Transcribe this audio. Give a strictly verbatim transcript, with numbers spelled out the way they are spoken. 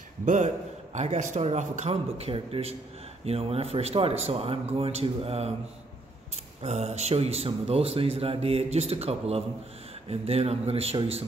But I got started off with comic book characters, you know, when I first started. So I'm going to um, uh, show you some of those things that I did, just a couple of them. And then I'm gonna show you some.